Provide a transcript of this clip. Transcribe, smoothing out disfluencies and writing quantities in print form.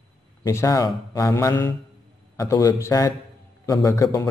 Misal, laman atau website lembaga pemerintah.